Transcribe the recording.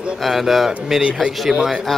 And mini HDMI.